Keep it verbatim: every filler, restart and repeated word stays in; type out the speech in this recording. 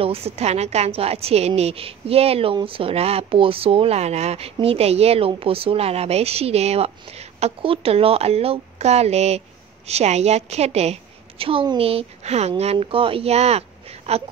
ลงสถานการณ์ဆိုတာအခြေအနေแย่ลงဆိုတာပိုဆိုးလာတာมีแต่แย่ลงပိုဆိုးလာတာပဲရှိတယ်ပေါ့။အခုတလောအလုပ်ကလည်းရှာရခက်တယ်ช่วงนี้หางานก็ยาก။